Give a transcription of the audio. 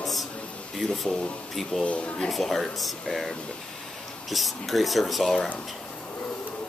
Beautiful people, beautiful hearts, and just great service all around.